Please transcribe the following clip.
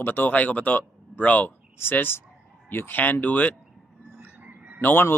Bato kay ko bato. Bro, sis, you can do it. No one will.